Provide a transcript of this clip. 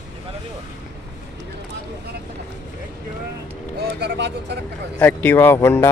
Activa, Honda.